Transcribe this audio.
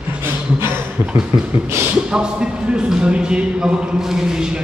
Top speed biliyorsun tabii ki hava durumuna göre değişken.